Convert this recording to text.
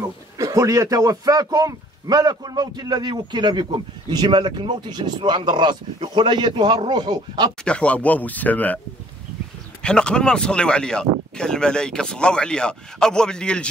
الموت. قل يتوفاكم ملك الموت الذي وكل بكم. يجي ملك الموت يجلس له عند الراس يقول أيتها الروح افتحوا أبواب السماء. حنا قبل ما نصليو عليها كان الملائكة صلاو عليها، أبواب ديال.